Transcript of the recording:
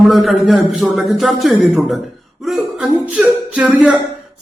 നമ്മൾ കഴിഞ്ഞ എപ്പിസോഡിലൊക്കെ ചർച്ച ചെയ്തിട്ടുണ്ട്. ഒരു 5 ചെറിയ